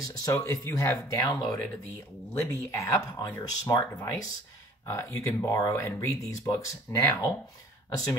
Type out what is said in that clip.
So if you have downloaded the Libby app on your smart device, you can borrow and read these books now, assuming